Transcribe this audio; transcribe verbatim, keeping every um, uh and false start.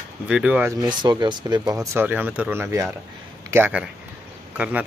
Video आज miss हो गया, उसके लिए बहुत सॉरी। हमें तो रोना भी आ रहा है, क्या करें, करना।